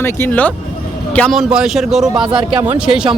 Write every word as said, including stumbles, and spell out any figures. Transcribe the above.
কিনলো, কেমন বয়সের গরু, বাজার কেমন সেই।